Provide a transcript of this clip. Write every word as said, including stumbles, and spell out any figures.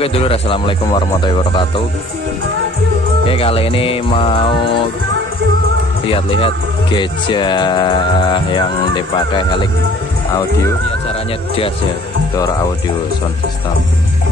Oke dulur, assalamualaikum warahmatullahi wabarakatuh. Oke, kali ini mau lihat-lihat gadget yang dipakai Helix Audio. Di acaranya D A S ya, Door Audio Sound System.